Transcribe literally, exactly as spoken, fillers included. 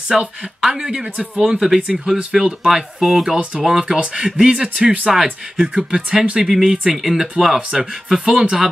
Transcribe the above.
Myself, I'm going to give it to Fulham for beating Huddersfield by four goals to one. Of course, these are two sides who could potentially be meeting in the playoffs, so for Fulham to have